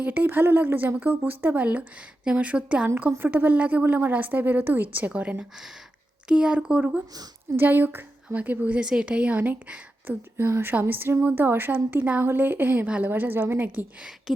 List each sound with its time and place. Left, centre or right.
0.0 s a woman's voice: right
10.3 s a woman's voice: right